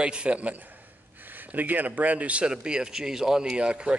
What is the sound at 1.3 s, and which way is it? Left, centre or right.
Speech, right.